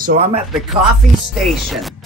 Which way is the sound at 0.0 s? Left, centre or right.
Right.